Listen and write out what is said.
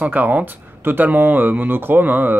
140, totalement monochrome, hein.